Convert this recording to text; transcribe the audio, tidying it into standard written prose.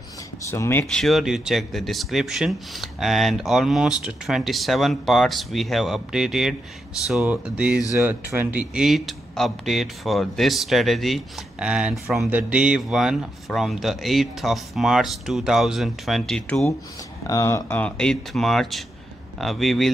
So make sure you check the description, and almost 27 parts we have updated. So these 28 update for this strategy, and from the day one, from the 8th of March 2022, 8th March, we will